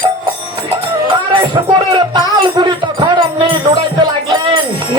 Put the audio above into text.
আরে শুকরের পালগুলি তখন আপনি লড়াইতে লাগলেন।